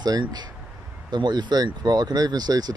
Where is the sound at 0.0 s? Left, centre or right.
Right.